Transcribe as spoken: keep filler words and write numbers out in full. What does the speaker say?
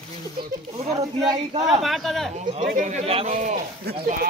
वो रोती आई का।